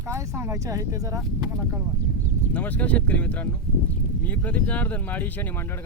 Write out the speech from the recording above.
काय सांगायचे आहे ते जरा आम्हाला कळवा. नमस्कार शेतकरी मित्रांनो, मी प्रदीप जनार्दन माळी, शनी मांडळ.